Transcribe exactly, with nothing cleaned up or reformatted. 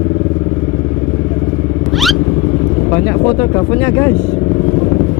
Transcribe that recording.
Banyak fotografernya guys.